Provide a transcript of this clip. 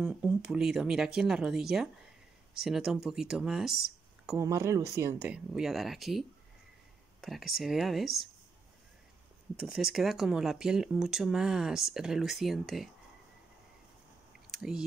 Un pulido. Mira, aquí en la rodilla se nota un poquito más, como más reluciente. Voy a dar aquí para que se vea, ¿ves? Entonces queda como la piel mucho más reluciente. Y